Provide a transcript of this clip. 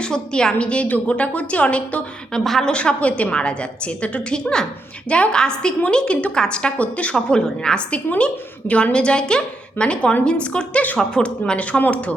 সত্যি আমি যে যজ্ঞটা করছি অনেক তো ভালো সাপ হতে মারা যাচ্ছে, এটা তো ঠিক না। যাই হোক, আস্তিক মুনি কিন্তু কাজটা করতে সফল হলেন। আস্তিক মুনি জন্মেজয়কে মানে কনভিন্স করতে সফল মানে সমর্থ।